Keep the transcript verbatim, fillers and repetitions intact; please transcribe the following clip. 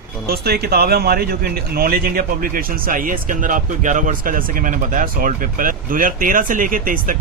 दोस्तों ये किताब है हमारी जो कि knowledge India publication से आई है। इसके अंदर आपको ग्यारह वर्ष का, जैसे कि मैंने बताया, सॉल्ट पेपर है, दो हज़ार तेरह से लेके तेईस तक।